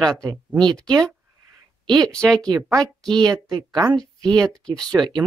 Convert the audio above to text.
Нитки и всякие пакеты, конфетки, все. И